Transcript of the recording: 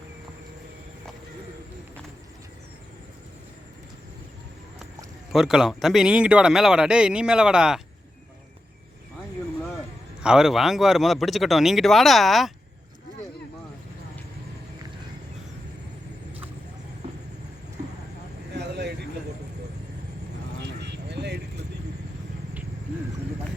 போர்க்களம். தம்பி நீ இங்கிட்டு வாடா, மேலே வாடா. டேய் நீ மேலே வாடா. அவர் வாங்குவார், முத பிடிச்சுக்கட்டும். நீங்கிட்டு வாடா. அதெல்லாம் எடிட்ல போட்டு.